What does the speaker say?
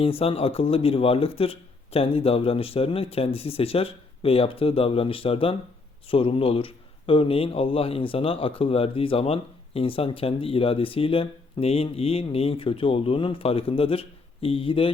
İnsan akıllı bir varlıktır. Kendi davranışlarını kendisi seçer ve yaptığı davranışlardan sorumlu olur. Örneğin Allah insana akıl verdiği zaman insan kendi iradesiyle neyin iyi neyin kötü olduğunun farkındadır. İyiyi de